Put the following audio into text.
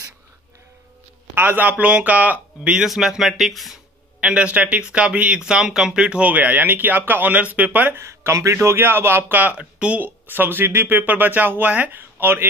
आज आप लोगों का business mathematics and statistics का भी एग्जाम कंप्लीट हो गया, यानी कि आपका honours paper complete हो गया। अब आपका 2 सब्सिडी पेपर बचा हुआ है और।